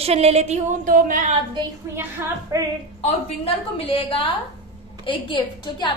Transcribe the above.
ले लेती हूँ। तो मैं आ गई हूँ यहाँ पर और विनर को मिलेगा एक गिफ्ट जो कि।